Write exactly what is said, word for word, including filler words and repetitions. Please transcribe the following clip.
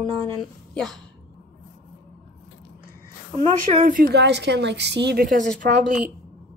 On and yeah. I'm not sure if you guys can like see because it's probably.